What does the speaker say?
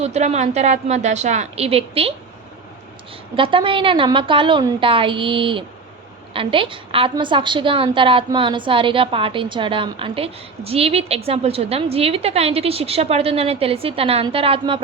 సూత్రం అంతరాత్మ దశ. ఈ వ్యక్తి గతమైన నమ్మకాలు ఉంటాయి. అంటే ఆత్మసాక్షిగా అంతరాత్మ అనుసారిగా పాటించడం. అంటే ఎగ్జాంపుల్ చూద్దాం. జీవిత ఖైదుకి శిక్ష పడుతుందని తెలిసి తన అంతరాత్మ.